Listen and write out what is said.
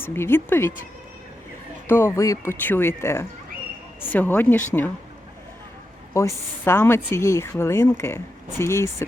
Собі відповідь, то ви почуєте сьогоднішню, ось саме цієї хвилинки, цієї секунди.